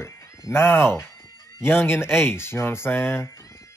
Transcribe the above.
Now, Yungeen Ace, you know what I'm saying?